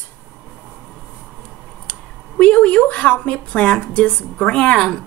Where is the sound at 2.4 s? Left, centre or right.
Centre.